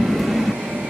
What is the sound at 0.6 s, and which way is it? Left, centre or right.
Train, right.